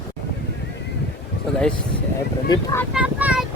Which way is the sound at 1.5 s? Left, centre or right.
Centre.